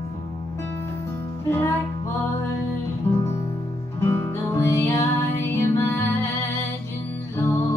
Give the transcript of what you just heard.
Blackbird, the way I imagine love.